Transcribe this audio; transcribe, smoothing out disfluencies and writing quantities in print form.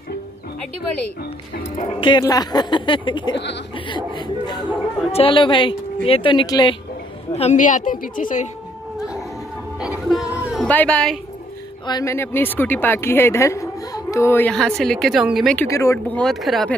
केरला। चलो भाई ये तो निकले, हम भी आते हैं पीछे से। Bye bye. और मैंने अपनी स्कूटी पार्क की है इधर, तो यहाँ से लेके जाऊंगी मैं क्योंकि रोड बहुत ख़राब है।